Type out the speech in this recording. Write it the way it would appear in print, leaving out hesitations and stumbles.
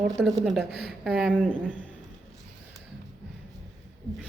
ഓർത്തെടുക്കുന്നുണ്ട്.